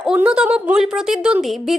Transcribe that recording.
অন্যতম মূল প্রতিদ্বন্দ্বী।